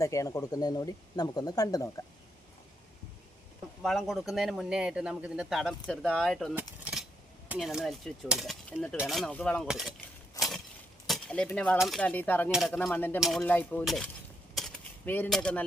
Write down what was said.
എന്തൊക്കെയാണ് കൊടുക്കുന്നതെന്ന് കൂടി നമുക്കൊന്ന് കണ്ടു നോക്കാം. വളം കൊടുക്കുന്നതിന് മുന്നേ ആയിട്ട് നമുക്കിതിന്റെ തടം ചെറുതായിട്ടൊന്ന് ഇങ്ങനെ ഒന്ന് വലിച്ചു വെച്ച് കൊടുക്കാം. എന്നിട്ട് വേണം നമുക്ക് വളം കൊടുക്കാൻ. അല്ലെ പിന്നെ വളം ഈ തറഞ്ഞു കിടക്കുന്ന മണ്ണിന്റെ മുകളിലായി പോവില്ലേ, വേരിനൊക്കെ നല്ല.